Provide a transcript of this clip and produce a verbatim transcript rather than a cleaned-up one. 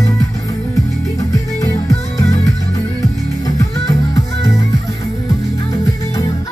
Keep giving you all my, all my, all my love. I'm giving you.